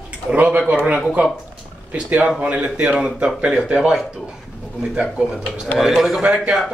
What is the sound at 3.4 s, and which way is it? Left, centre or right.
Speech, right.